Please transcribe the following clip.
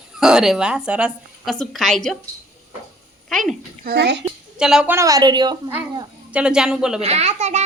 અરે વાહ, સરસ. કશું ખાઈ જો, ખાય ને. ચલો, કોનો વારો રહ્યો? ચલો જાનુ, બોલો બેટા.